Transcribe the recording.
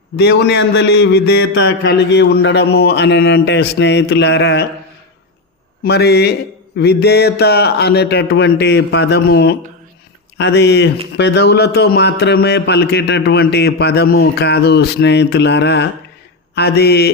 దేవుని అందలి విధేయత కలిగి ఉండడము అని అంటే స్నేహితులారా, మరి విధేయత అనేటటువంటి పదము అది పెదవులతో మాత్రమే పలికేటటువంటి పదము కాదు స్నేహితులారా. అది.